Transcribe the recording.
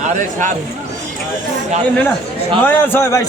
আরে 7। না, 9 আর 6 ভাই।